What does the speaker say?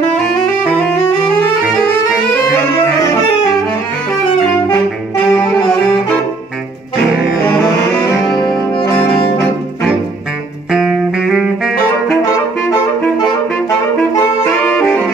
(no speech)